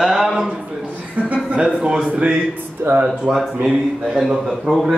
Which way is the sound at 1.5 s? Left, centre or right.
Centre.